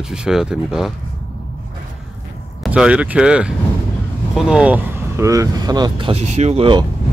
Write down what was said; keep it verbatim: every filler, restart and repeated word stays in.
주셔야 됩니다. 자, 이렇게 코너를 하나 다시 씌우고요.